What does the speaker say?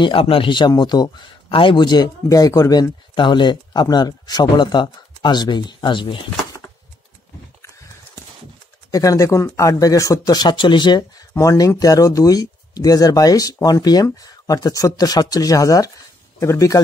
আপনার হিসাব মতো আয় বুঝে ব্যয় করবেন, তাহলে আপনার সফলতা আসবেই আসবে। এখানে দেখুন 8 ব্যাগে 70 47-এ মর্নিং 13/2/2022 1 PM, অর্থাৎ 70 47 হাজার। এবার বিকাল।